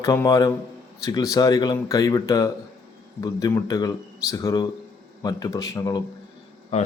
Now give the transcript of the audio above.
ഡോക്ടർമാരും ചികിത്സാരികളും കൈവിട്ട ബുദ്ധിമുട്ടുകൾ, സിഹ്റ്, മറ്റു പ്രശ്നങ്ങളും.